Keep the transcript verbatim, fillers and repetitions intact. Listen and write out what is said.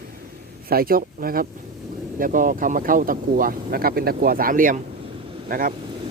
สายชกนะครับ แล้วก็เข้ามาเข้าตะกั่วนะครับ เป็นตะกั่วสามเหลี่ยม นะครับ